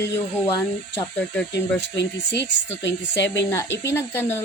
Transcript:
Juan chapter 13 verse 26 to 27 na.